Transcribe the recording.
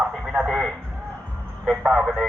30 วินาที เช็คเป้ากันเอง